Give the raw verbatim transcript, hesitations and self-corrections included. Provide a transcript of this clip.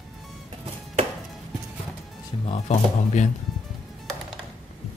先把它放旁边。